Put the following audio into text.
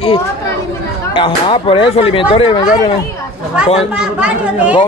Ajá, por eso, eliminatoria, eliminatoria. Con